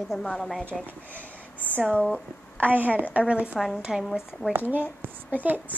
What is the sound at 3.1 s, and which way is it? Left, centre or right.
Speech, right.